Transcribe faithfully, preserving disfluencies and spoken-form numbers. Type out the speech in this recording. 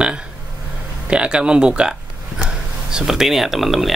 Nah, dia akan membuka seperti ini ya teman-teman ya.